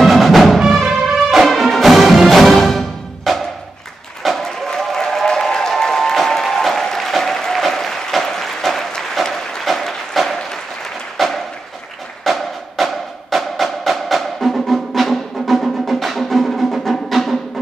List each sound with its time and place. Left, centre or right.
0.0 s music: centre
0.7 s music: centre
1.1 s music: centre
4.4 s applause: centre
8.3 s a sound: centre
12.3 s music: centre